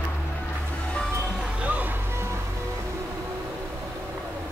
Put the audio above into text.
No.